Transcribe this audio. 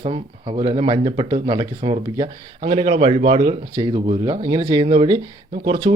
അതുപോലെ തന്നെ മഞ്ഞപ്പെട്ട് നടക്കി സമർപ്പിക്കുക, അങ്ങനെയൊക്കെയുള്ള വഴിപാടുകൾ ചെയ്തു പോരുക. ഇങ്ങനെ ചെയ്യുന്ന വഴി നമുക്ക് കുറച്ചുകൂടി.